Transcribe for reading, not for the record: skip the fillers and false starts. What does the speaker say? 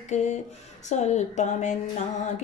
സ്വൽപ്പമെന്നാകി.